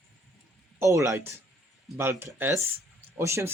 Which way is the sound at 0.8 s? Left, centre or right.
Right.